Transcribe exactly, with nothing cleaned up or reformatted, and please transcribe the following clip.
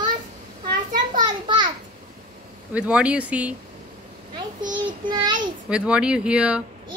Parts and body parts. With what do you see? I see with my eyes. With what do you hear?